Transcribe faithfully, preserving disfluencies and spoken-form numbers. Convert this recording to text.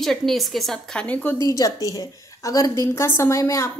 चटनी इसके साथ खाने को दी जाती है। अगर दिन का समय में आप।